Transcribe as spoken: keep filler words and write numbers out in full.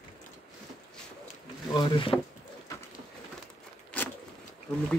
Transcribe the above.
और हम भी।